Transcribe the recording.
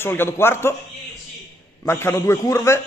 Holgado quarto. Mancano due curve.